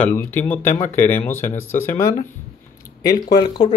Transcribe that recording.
Al último tema que veremos en esta semana, el cual corresponde.